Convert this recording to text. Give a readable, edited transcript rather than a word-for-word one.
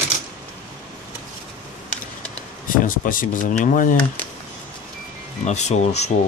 Всем спасибо за внимание. На все ушло.